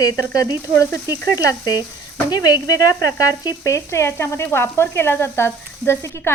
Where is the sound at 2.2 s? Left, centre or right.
Left.